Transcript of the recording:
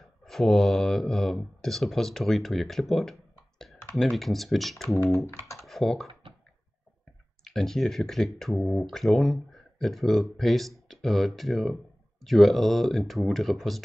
for this repository to your clipboard. And then we can switch to fork. And here, if you click to clone, it will paste the URL into the repository.